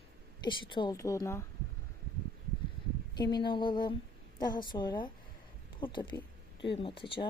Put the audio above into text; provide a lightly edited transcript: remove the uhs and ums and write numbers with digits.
Eşit olduğuna emin olalım. Daha sonra burada bir düğüm atacağım.